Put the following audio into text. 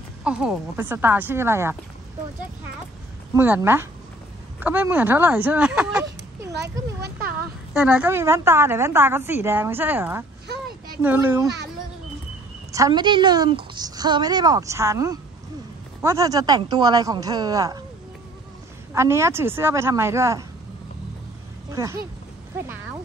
โอ้โห เป็น star ชื่ออะไรอะ Doja Cat. เหมือนไหมก็ไม่เหมือนเท่าไหร่ใช่ไหม อย่างน้อยก็มีแว่นตา อย่างน้อยก็มีแว่นตาแต่แว่นตาเขาสีแดงไม่ใช่เหรอ ใช่แต่ หนูลืม คุณน่ะลืม ฉันไม่ได้ลืม เธอไม่ได้บอกฉัน ว่าเธอจะแต่งตัวอะไรของเธออ่ะ อันนี้ถือเสื้อไปทำไมด้วย เพื่อ เพื่อหนาว